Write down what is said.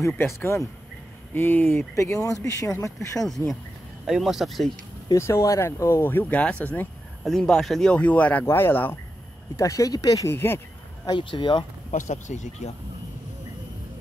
Rio pescando e peguei umas bichinhas, umas trinchãzinhas. Aí eu mostro pra vocês. Esse é o Rio Garças, né? Ali embaixo ali é o Rio Araguaia lá, ó. E tá cheio de peixe aí, gente. Aí pra você ver, ó. Vou mostrar pra vocês aqui, ó.